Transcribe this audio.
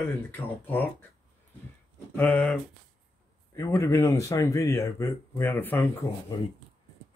In the car park. It would have been on the same video, but we had a phone call and